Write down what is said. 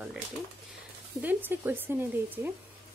Already. ଦେନ୍ ସେ question ଦେଇଛି।